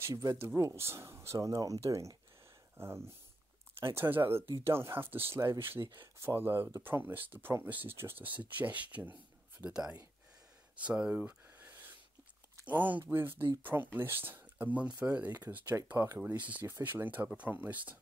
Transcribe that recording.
Actually read the rules, so I know what I'm doing. And it turns out that you don't have to slavishly follow the prompt list. The prompt list is just a suggestion for the day. So, armed with the prompt list a month early, because Jake Parker releases the official Inktober prompt list.